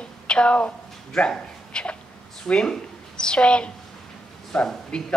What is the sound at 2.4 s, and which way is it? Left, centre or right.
A woman's voice, centre.